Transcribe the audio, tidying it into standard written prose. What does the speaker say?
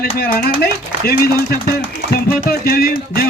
राहणार नाही. हे मी दोन शब्द संपवतो. जय भीम, जय.